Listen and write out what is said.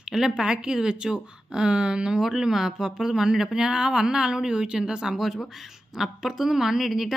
എല്ലാം പാക്ക് ചെയ്ത് വെച്ചു, ഹോട്ടലിൽ അപ്പുറത്ത് മണ്ണിടും. അപ്പോൾ ഞാൻ ആ വന്ന ആളിനോട് ചോദിച്ചു എന്താ സംഭവിച്ചപ്പോൾ അപ്പുറത്തുനിന്ന് മണ്ണിടിഞ്ഞിട്ട്.